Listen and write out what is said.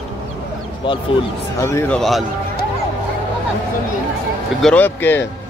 صباح الفل حبيبي يا معلم. الجرايه بكام؟